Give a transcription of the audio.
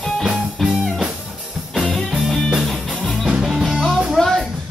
All right.